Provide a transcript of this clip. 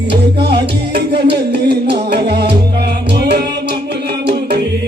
ఏకాకిగా వెళ్ళినారా.